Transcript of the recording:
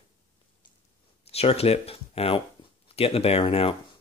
Circlip out, get the bearing out.